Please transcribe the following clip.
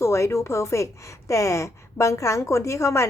วยดู perfect แต่บางครั้งคนที่เข้ามา